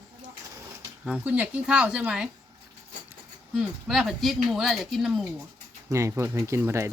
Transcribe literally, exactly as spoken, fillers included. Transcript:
คุณอยากกินข้าวใช่ไหม อืมไม่ได้ผัดจิกหมูแล้วอยากกินน้ำหมู ง่ายโพดเพิ่นกินบ่ได้